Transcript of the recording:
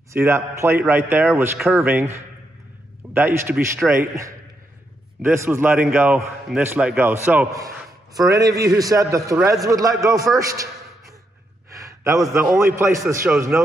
See that plate right there was curving. That used to be straight. This was letting go and this let go. So for any of you who said the threads would let go first, that was the only place that shows no